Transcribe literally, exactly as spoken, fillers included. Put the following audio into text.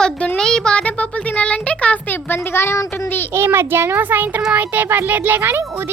పొద్దున్నే ఈ బాదం పప్పులు తినాలంటే కాస్త ఇబ్బందిగానే ఉంటుంది. ఏ మధ్యాహ్నం సాయంత్రం అయితే పర్లేదులే కానీ ఉదయం.